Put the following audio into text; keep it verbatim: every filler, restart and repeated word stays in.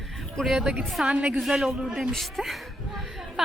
Buraya da gitsen ne güzel olur demişti.